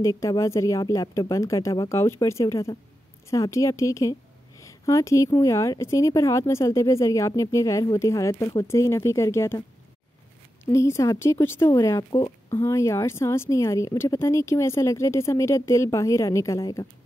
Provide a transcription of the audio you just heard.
देखता हुआ ज़रियाब लैपटॉप बंद करता हुआ काउच पर से उठा था। साहब जी आप ठीक हैं? हाँ ठीक हूँ यार। सीने पर हाथ मसलते हुए ज़रियाब ने अपनी गैर होती हालत पर खुद से ही नफ़ी कर गया था। नहीं साहब जी कुछ तो हो रहा है आपको। हाँ यार सांस नहीं आ रही, मुझे पता नहीं क्यों ऐसा लग रहा है जैसा मेरा दिल बाहर निकल आएगा।